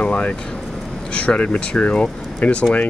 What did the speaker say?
Like shredded material and just laying